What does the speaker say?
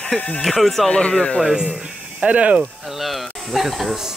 Goats all over the place. Edo. Hello. Look at this.